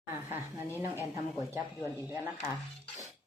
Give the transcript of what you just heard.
ค่ะวันนี้น้องแอนทำก๋วยจั๊บญวนอีกแล้วนะคะ